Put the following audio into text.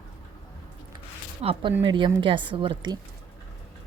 आपण मीडियम गॅसवरती.